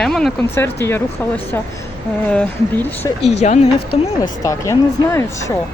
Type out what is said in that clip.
На концерті я рухалася більше, і я не втомилась так. Я не знаю, що.